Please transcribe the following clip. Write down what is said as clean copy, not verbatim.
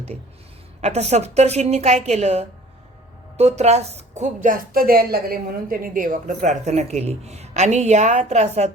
होते. आता सप्तर्षींनी काय केलं, तो त्रास खूप जास्त द्यायला लागले म्हणून त्यांनी देवाकडे प्रार्थना केली आणि या त्रासात.